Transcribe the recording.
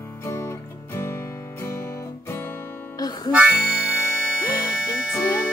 Into